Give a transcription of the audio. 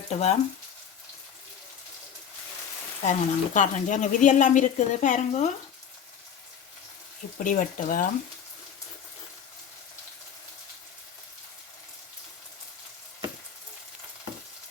வெட்டுவோம். பாருங்க, நாங்கள் காட்டுறோம். அங்கே விதியெல்லாம் இருக்குது பாருங்க. இப்படி வெட்டுவோம்.